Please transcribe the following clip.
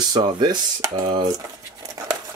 Saw this.